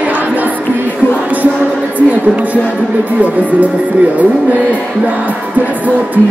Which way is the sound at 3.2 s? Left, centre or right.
Right.